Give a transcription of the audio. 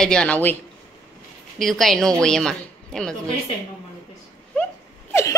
દેવાના હોય, બીજું કાંઈ ન હોય એમાં, એમ જ હોય. પૈસા ન મળે પછી.